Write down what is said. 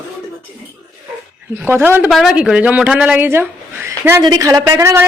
কথা বলতে পারবা কি করে? জন্ম ঠান্ডা লাগিয়ে যাও না, যদি খারাপ পায়খানা করে।